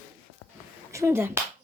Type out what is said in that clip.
Şimdi.